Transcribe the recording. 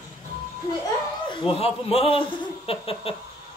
We'll help him up.